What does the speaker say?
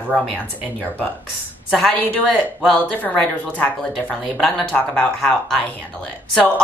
Romance in your books. So how do you do it? Well, different writers will tackle it differently, but I'm going to talk about how I handle it. So